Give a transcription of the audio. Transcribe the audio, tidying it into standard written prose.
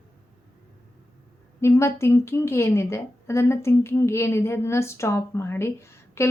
ನಿಮ್ಮ ಥಿಂಕಿಂಗ್ ಏನಿದೆ ಅದನ್ನು ಸ್ಟಾಪ್ ಮಾಡಿ.